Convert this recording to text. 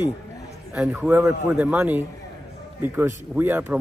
And whoever put the money, because we are.